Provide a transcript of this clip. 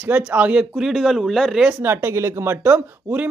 ஆகிய குறியீடுகள் உள்ள ரேஷன் அட்டைகளுக்கு மட்டும் உரிம.